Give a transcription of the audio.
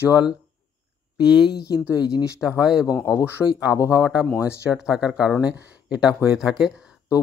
জল পেয়েই কিন্তু এই জিনিসটা হয় এবং অবশ্যই আবহাওয়াটা ময়েশ্চার থাকার কারণে এটা হয়ে থাকে। তো।